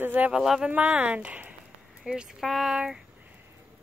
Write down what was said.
This is Ever Loving Mind. Here's the fire.